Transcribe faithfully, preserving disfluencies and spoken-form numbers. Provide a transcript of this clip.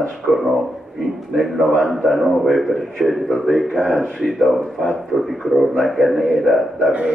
Nascono nel novantanove per cento dei casi da un fatto di cronaca nera, da me.